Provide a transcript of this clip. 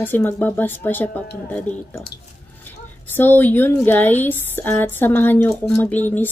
Kasi magbabas pa siya papunta dito. So, yun guys. At samahan nyo akong maglinis.